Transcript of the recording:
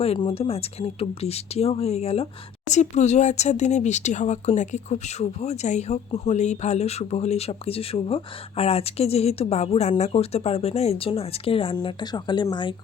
এর মধ্যে মাঝখানে একটু বৃষ্টিও হয়ে গেল। পুজো আচ্ছার দিনে বৃষ্টি হওয়া নাকি খুব শুভ। যাই হোক, হলেই ভালো, শুভ হলেই সব কিছু শুভ। আর আজকে যেহেতু বাবু রান্না করতে পারবে না, এর জন্য আজকে রান্নাটা সকালে মাই।